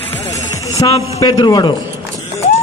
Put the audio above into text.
San Pedro Waro.